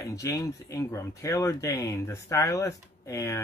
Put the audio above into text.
And James Ingram, Taylor Dayne, the stylist, and